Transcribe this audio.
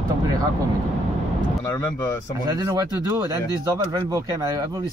Tok very hard for me. And I remember someone. I didn't know what to do. Then this double rainbow came. I always.